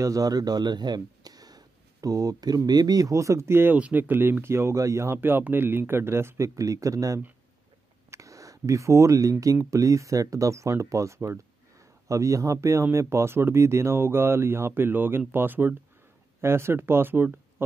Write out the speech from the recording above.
$6000 है। तो फिर मे भी हो सकती है उसने क्लेम किया होगा। यहाँ पे आपने लिंक एड्रेस पे क्लिक करना है। Before linking please set the fund password. अब यहाँ पे हमें पासवर्ड भी देना होगा। यहाँ पे login password, asset password.